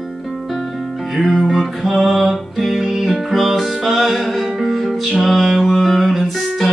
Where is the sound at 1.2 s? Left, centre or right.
Centre.